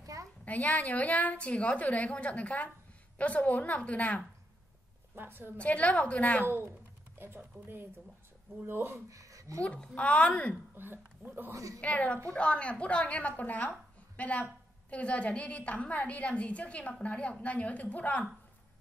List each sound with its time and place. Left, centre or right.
0.0 s a sound: right
0.5 s a woman's voice: left
5.1 s speech: right
5.6 s a woman's voice: left
6.4 s speech: right
9.1 s a sound: right
9.6 s a woman's voice: left
10.8 s speech: right
11.5 s a woman's voice: right
11.8 s a woman's voice: left